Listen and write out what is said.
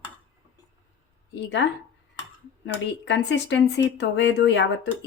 ಈಗ ನೋಡಿ, ಕನ್ಸಿಸ್ಟೆನ್ಸಿ ತೊವೆದು ಯಾವತ್ತು.